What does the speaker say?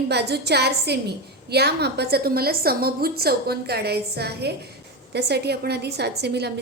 बाजू 4 सेमी या मापाचा तुम्हाला समभुज चौकोन काढायचा आहे. त्यासाठी आपण आधी 7 सेमी लांबी.